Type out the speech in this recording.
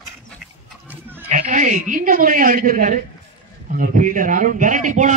இந்த முறையை அடிச்சிருக்காரு. அங்க ஃபீல்டர் அருண் விரட்டி போனா.